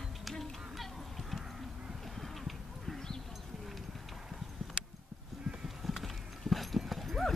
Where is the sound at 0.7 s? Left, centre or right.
Centre.